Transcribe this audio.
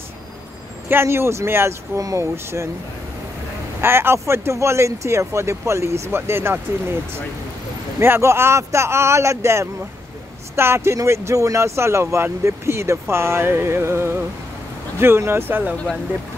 Can use me as promotion. I offered to volunteer for the police, but they're not in it. May I go after all of them, starting with Juno Sullivan, the pedophile. Juno Sullivan, the